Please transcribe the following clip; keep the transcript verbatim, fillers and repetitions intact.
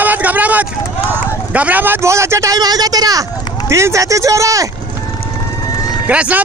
मत, घबरा मत, घबरा मत, बहुत अच्छा टाइम आएगा तेरा। तीन सैंतीस हो रहा है। कृष्णा।